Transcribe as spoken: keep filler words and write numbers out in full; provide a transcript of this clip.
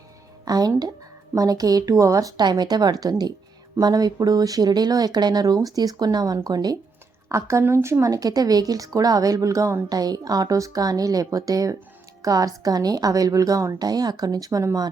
And మనకి two hours time అయితే పడుతుంది. మనం ఇప్పుడు షిరిడీలో ఎక్కడైనా రూమ్స్ తీసుకున్నాం అనుకోండి, అక్కడ నుంచి మనకైతే వెహికల్స్ కూడా అవైలబుల్గా ఉంటాయి. ఆటోస్ కానీ లేకపోతే కార్స్ కానీ అవైలబుల్గా ఉంటాయి. అక్కడ నుంచి మనం.